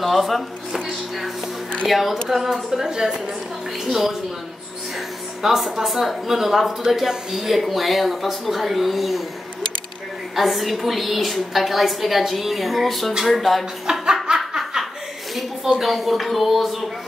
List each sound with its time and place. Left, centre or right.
0.0 s speech: centre
1.9 s speech: centre
5.4 s speech: centre
10.3 s speech: centre
13.9 s snicker: centre
15.8 s speech: centre